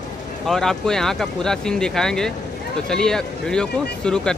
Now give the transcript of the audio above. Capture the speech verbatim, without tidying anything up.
और आपको यहाँ का पूरा सीन दिखाएंगे। तो चलिए वीडियो को शुरू करते।